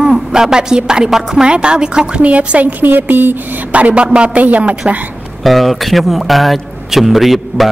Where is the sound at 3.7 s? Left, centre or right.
Right.